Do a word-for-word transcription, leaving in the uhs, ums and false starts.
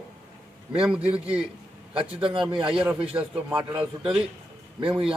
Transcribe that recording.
మేము దీనికి ఖచ్చితంగా మీ హయ్యర్ అఫీషియల్స్తో మాట్లాడాల్సి ఉంటుంది. మేము ఈ.